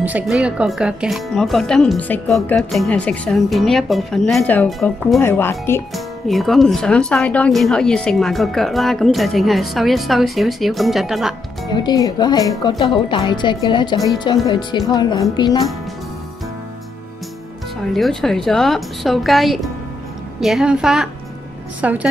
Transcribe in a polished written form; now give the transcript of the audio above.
食呢一個腳嘅，我覺得唔食個腳，淨係食上邊呢一部分呢，就個菇係滑啲。如果唔想嘥，當然可以食埋個腳啦，咁就淨係收一收少少咁就得啦。有啲如果係覺得好大隻嘅呢，就可以將佢切開兩邊啦。材料除咗素雞、椰香花、瘦汁。